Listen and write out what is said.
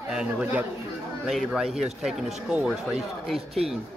And we got lady right here is taking the scores for each team.